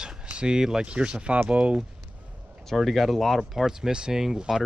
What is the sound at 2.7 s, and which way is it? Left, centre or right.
Speech, centre.